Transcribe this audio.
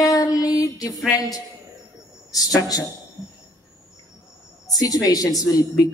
Entirely different structure. Situations will